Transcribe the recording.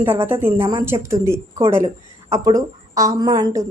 తర్వాత తిందామని చెప్తుంది కోడలు. అప్పుడు ఆ అమ్మ అంటుంది.